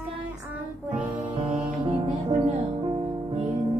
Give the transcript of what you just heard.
Skies are gray. You never know. You